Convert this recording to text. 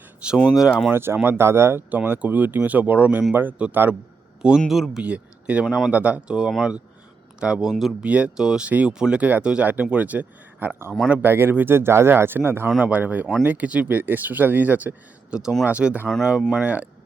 So বন্ধুরা, আমার হচ্ছে আমার দাদা, তো আমাদের কবিগুরু টিমের সব বড় মেম্বার, তো তার বন্ধুর বিয়ে, ঠিক আছে, মানে আমার দাদা, তো আমার তার বন্ধুর বিয়ে, তো সেই উপলক্ষে এত কিছু আইটেম করেছে। আর আমার ব্যাগের ভিতরে যা যা আছে না, ধারণা বাইরে ভাই, অনেক কিছু স্পেশাল জিনিস আছে। তো তোমরা আসলে ধারণা মানে।